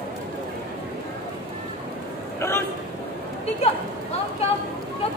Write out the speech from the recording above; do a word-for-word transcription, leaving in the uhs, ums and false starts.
Lurus. Tiga langkah ke